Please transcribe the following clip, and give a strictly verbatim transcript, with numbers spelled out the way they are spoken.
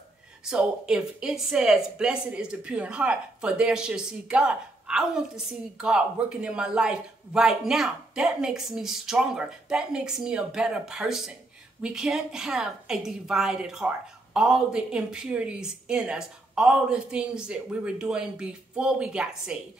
So if it says, blessed is the pure in heart, for they shall see God, I want to see God working in my life right now. That makes me stronger. That makes me a better person. We can't have a divided heart. All the impurities in us, all the things that we were doing before we got saved.